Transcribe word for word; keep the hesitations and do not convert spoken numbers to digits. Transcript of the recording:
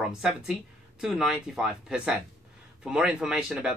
From seventy to ninety-five percent. For more information about